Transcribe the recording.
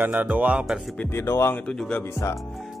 Ganda doang, versi PT doang itu juga bisa.